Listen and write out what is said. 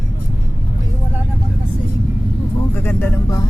Eh, wala naman kasi. Oh, gaganda ng bahay.